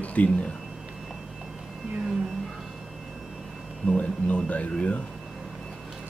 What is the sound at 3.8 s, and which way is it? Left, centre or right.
Speech, left.